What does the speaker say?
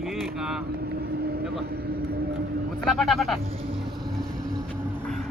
हे का? हे बघ. उचला पटापटा.